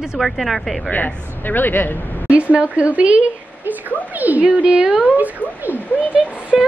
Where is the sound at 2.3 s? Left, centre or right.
Right.